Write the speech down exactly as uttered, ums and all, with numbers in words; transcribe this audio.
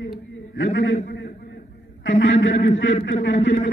लगभग सम्मानजनक स्कोर तक पहुंचे।